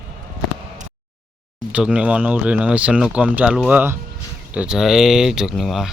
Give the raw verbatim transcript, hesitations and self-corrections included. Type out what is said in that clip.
જોગણીમાનું રિનોવેશનનું કામ ચાલુ હ. તો જય જોગણીમા.